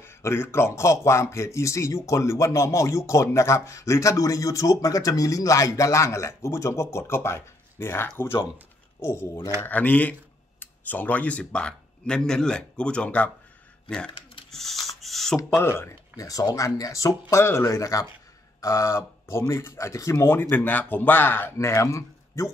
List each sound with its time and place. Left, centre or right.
0.0 s speech: left
9.6 s speech: left; by 15.3 s centre
15.8 s speech: left